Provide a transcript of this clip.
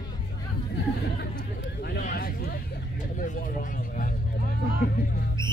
I know, I made water on. I was like, I don't know about that.